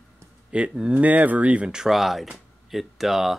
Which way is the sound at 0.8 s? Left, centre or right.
Centre.